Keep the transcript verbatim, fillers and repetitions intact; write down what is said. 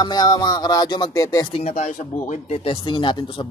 Mamaya mga karadyo, magte-testing na tayo sa bukid. Tetestingin natin to sa